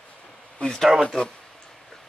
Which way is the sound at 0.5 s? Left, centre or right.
Left.